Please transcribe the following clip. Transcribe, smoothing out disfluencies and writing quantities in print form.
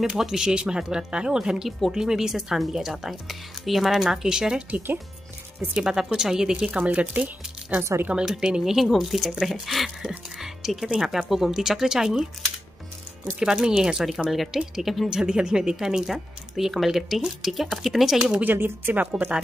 में बहुत विशेष महत्व रखता है और धन की पोटली में भी इसे स्थान दिया जाता है। तो ये हमारा नागकेशर है, ठीक है। इसके बाद आपको चाहिए देखिए कमलगट्टे, सॉरी कमलगट्टे नहीं है, ये गोमती चक्र है ठीक है। तो यहाँ पे आपको गोमती चक्र चाहिए। उसके बाद में ये है, सॉरी कमलगट्टे, ठीक है, मैंने जल्दी जल्दी में देखा नहीं था, तो ये कमलगट्टे हैं, ठीक है। अब कितने चाहिए वो भी जल्दी से मैं आपको बता रही।